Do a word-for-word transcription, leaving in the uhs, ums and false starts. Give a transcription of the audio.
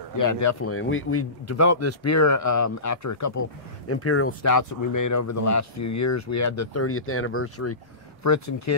Yeah, definitely. And we, we developed this beer um, after a couple Imperial Stouts that we made over the last few years. We had the thirtieth anniversary Fritz and King.